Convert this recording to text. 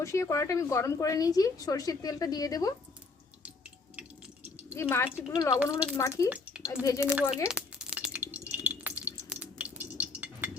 বসিয়ে কড়াটা আমি গরম করে নিয়েছি, সর্ষের তেলটা দিয়ে দেবো। দিয়ে মাছগুলো লবণ হলুদ মাখিয়ে আমি ভেজে নেবো আগে।